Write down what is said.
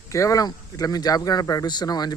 కేవలం ఇట్లా మేము జాబ్ క్యాలెండర్ ప్రకటిస్తున్నాం అని.